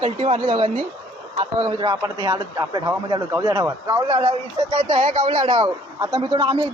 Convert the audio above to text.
कल्टी मारली दोघांनी. आता बघा मित्रांनो, आपण आता ह्या आपल्या ढावामध्ये आलो, गावल्या ढावात. गावला ढाव इथं काय तर आहे गावला ढाव. आता मित्रांनो, आम्ही.